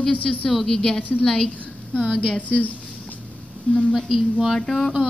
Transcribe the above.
किस चीज़ से होगी? Gases like gases. Number E, water.